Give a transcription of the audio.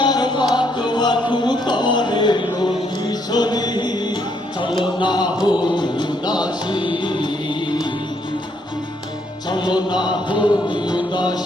Baku Baku করে কিশোরী, চলো না হই উদাসী, চলো না হই উদাসী।